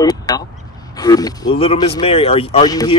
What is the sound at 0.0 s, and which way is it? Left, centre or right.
Speech, centre.